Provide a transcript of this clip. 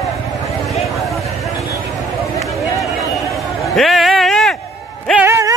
ए ए ए ए.